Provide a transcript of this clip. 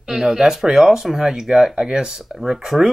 You know, that's pretty awesome how you got, I guess, recruited.